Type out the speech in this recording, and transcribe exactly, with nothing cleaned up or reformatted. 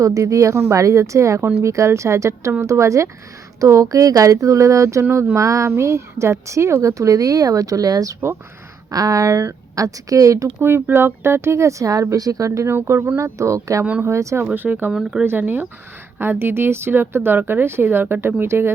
তো দিদি এখন বাড়ি যাচ্ছে, এখন বিকাল সাড়ে চারটার মতো বাজে। তো ওকে গাড়িতে তুলে দেওয়ার জন্য মা আমি যাচ্ছি, ওকে তুলে দিয়েই আবার চলে আসবো। আর আজকে এইটুকুই ব্লগটা, ঠিক আছে, আর বেশি কন্টিনিউ করব না। তো কেমন হয়েছে অবশ্যই কমেন্ট করে জানিও। আর দিদি এসেছিলো একটা দরকারে, সেই দরকারটা মিটে গেছে।